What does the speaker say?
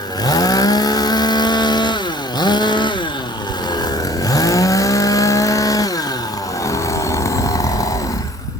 (no speech)